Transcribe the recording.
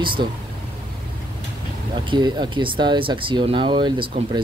Listo. Aquí está desaccionado el descompresor.